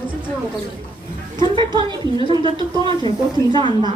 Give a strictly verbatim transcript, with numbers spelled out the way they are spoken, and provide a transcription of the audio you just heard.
신청한 겁니까? 템플턴이 비누 상자 뚜껑을 들고 등장한다.